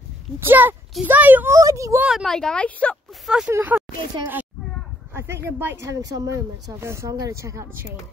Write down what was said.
Josiah already won, my guy. Stop fussing. Okay, so I think the bike's having some moments, so I'm going to check out the chain.